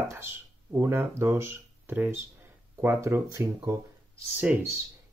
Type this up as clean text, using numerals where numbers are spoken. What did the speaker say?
Patas. 1, 2, 3, 4, 5, 6.